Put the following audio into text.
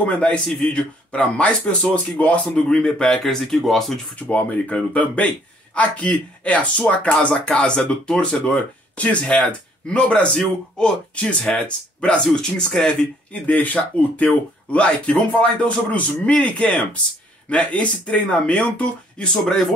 Recomendar esse vídeo para mais pessoas que gostam do Green Bay Packers e que gostam de futebol americano também. Aqui é a sua casa, a casa do torcedor Cheesehead no Brasil, o Cheeseheads Brasil. Te inscreve e deixa o teu like. Vamos falar então sobre os minicamps, né? Esse treinamento e sobre a